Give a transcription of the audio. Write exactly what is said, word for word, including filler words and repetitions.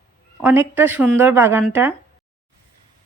অনেকটা সুন্দর বাগানটা।